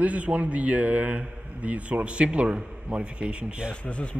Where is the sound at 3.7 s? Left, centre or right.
Left.